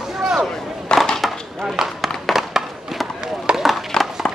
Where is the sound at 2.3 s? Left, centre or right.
Centre.